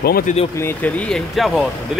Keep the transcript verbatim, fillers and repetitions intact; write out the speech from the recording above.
Vamos atender o cliente ali e a gente já volta, beleza?